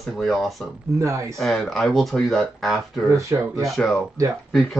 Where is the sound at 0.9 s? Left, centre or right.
Right.